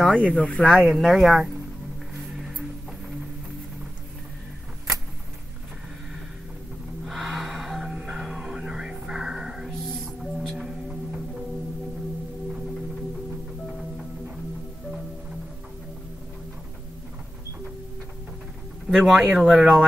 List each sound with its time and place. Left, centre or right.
0.1 s speech: centre
0.8 s speech: centre
2.1 s music: centre
7.1 s music: centre
18.9 s a man's voice: centre